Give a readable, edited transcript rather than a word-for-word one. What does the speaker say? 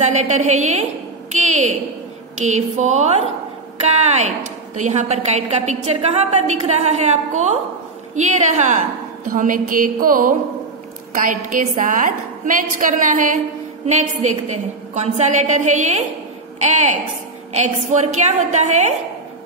Letter है ये? के। के फॉर काइट। तो यहाँ पर काइट का पिक्चर कहाँ पर दिख रहा है आपको? ये रहा। तो हमें के को काइट के साथ मैच करना है। नेक्स्ट देखते हैं कौन सा लेटर है ये? X. X for क्या होता है?